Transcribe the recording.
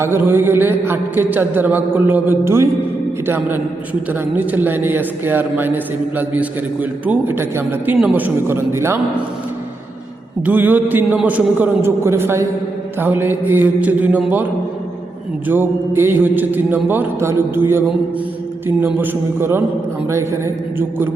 ভাগের হয়ে গেলে 8কে 4 দ্বারা ভাগ করলে হবে 2। এটা আমরা সুতরাং নিচের লাইনে a square minus ab plus b square equal 2, এটাকে আমরা 3 নম্বর সমীকরণ দিলাম। 2 ও 3 নম্বর সমীকরণ যোগ করে পাই, তাহলে এই হচ্ছে 2 নম্বর যোগ এই হচ্ছে 3 নম্বর, তাহলে 2 এবং 3 নম্বর সমীকরণ আমরা এখানে যোগ করব।